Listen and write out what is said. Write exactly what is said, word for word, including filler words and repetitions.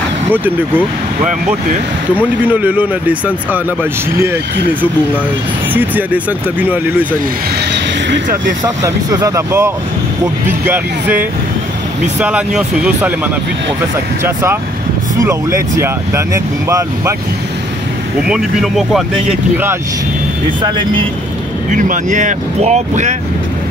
Mbote ndeko. Ouais, mbote. Tomoni bino lelo na descente a na bagilet ya Kin ezobonga. Suite ya descente na bino ya lelo eza nini? Suite ya descente na biso eza d'abord kovulgariser misala nyonso ezosalema na ville province ya Kinshasa sous la houlette ya Daniel Bumba Lubaki. Omoni bino moko ya ndenge curage esalemi d'une manière propre.